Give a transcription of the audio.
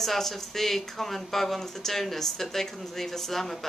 Out of the comment by one of the donors that they couldn't leave Islamabad.